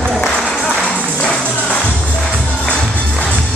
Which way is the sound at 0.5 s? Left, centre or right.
Left.